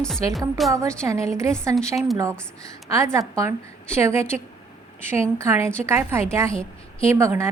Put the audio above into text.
Welcome to our channel Grace Sunshine Blogs. आज आपण शेवग्याचे शेंग खाण्याचे काय फायदे आहेत हे बघणार.